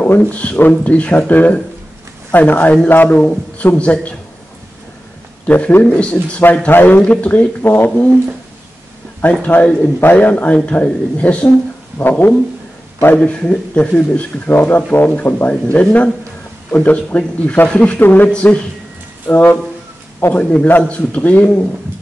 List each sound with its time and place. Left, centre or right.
0.2 s a man's voice: centre
5.5 s a man's voice: left
9.3 s a man's voice: left
12.0 s speech: left
13.2 s a man's voice: centre